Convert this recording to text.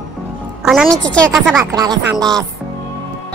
尾道中華そばクラゲさんです。